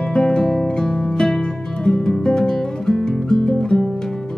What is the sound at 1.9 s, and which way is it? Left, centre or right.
Guitar, centre.